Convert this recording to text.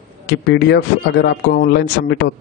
की PDF अगर आपको ऑनलाइन सबमिट।